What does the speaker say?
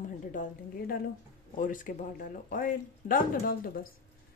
अंडे डाल देंगे, ये डालो और इसके बाद डालो ऑयल, डाल दो, डाल दो बस।